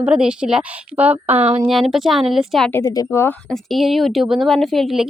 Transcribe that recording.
പ്രതീക്ഷിച്ചില്ല. ഇപ്പോൾ ഞാനിപ്പോൾ ചാനൽ സ്റ്റാർട്ട് ചെയ്തിട്ട് ഇപ്പോൾ ഈ ഒരു യൂട്യൂബ് എന്ന് പറഞ്ഞ ഫീൽഡിലേക്ക്.